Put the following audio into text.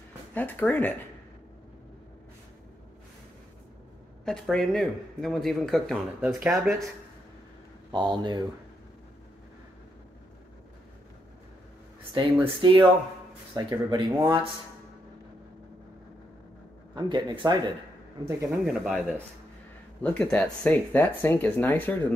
That's granite. That's brand new. No one's even cooked on it. Those cabinets, all new. Stainless steel, just like everybody wants. I'm getting excited. I'm thinking I'm going to buy this. Look at that sink. That sink is nicer than